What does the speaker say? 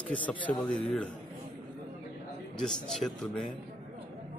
की सबसे बड़ी रीढ़ जिस क्षेत्र में।